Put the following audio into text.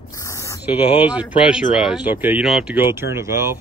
So the hose is pressurized. Okay, you don't have to go turn a valve.